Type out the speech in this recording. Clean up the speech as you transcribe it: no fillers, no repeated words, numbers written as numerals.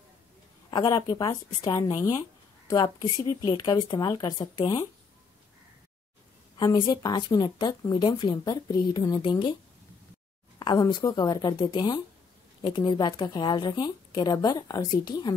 अगर आपके पास स्टैंड नहीं है तो आप किसी भी प्लेट का भी इस्तेमाल कर सकते हैं। हम इसे 5 मिनट तक मीडियम फ्लेम पर प्रीहीट होने देंगे। अब हम इसको कवर कर देते हैं, लेकिन इस बात का ख्याल रखें कि रबर और सीटी हम।